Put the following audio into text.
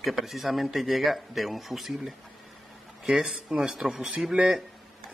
Que precisamente llega de un fusible, que es nuestro fusible.